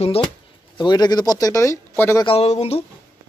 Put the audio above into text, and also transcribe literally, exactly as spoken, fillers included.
সুন্দর। এবং এটা কিন্তু প্রত্যেকটারই কয়টা করে কালার হবে বন্ধু?